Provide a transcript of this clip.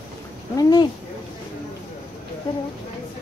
Mini. Pero.